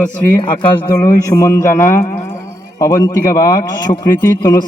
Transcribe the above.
Shri Akash Dolui, Suman Jana, Abantika Bag, Sukriti Tanu.